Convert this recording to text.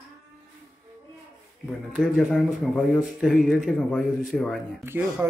Bueno, entonces ya sabemos que don Fabio se evidencia que don Fabio sí se baña. Aquí don Fabio.